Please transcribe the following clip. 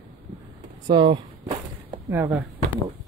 So I have a little